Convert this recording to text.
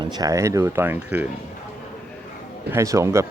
ฉายให้ดูตอนกลางคืน ให้สมกับ